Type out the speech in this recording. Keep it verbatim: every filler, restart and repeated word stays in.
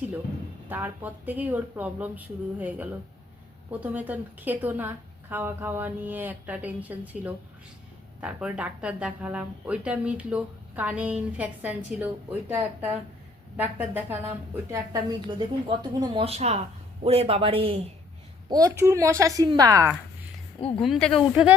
ছিল, তারপর থেকেই ওর প্রবলেম শুরু হয়ে গেল। প্রথমে তো খেত না, খাওয়া খাওয়া নিয়ে একটা টেনশন ছিল। তারপরে ডাক্তার দেখালাম, ওইটা মিটলো। কানে ইনফেকশান ছিল, ওইটা একটা ডাক্তার দেখালাম, ওইটা একটা মিটলো। দেখুন কতগুলো মশা, ওরে বাবারে, প্রচুর মশা। সিম্বা ও ঘুম থেকে উঠে।